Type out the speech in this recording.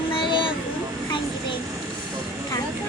Yorumlara yazın hangi renk. Pembe.